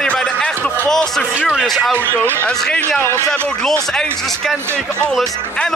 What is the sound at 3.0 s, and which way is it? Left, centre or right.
Speech, left.